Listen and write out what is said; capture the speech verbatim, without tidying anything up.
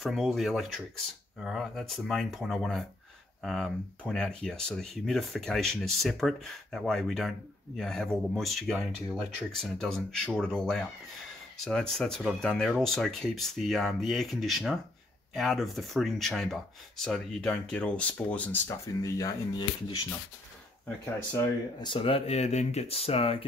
From all the electrics. All right, that's the main point I want to um, point out here. So the humidification is separate. That way we don't, you know, have all the moisture going into the electrics and it doesn't short it all out. So that's that's what I've done there. It also keeps the um, the air conditioner out of the fruiting chamber so that you don't get all spores and stuff in the uh, in the air conditioner. Okay, so so that air then gets uh,